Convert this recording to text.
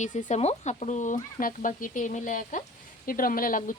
తీసేసాము. అప్పుడు నాకు బకెట్ ఏమీ లేక ఈ డ్రమ్ములు ఇలా.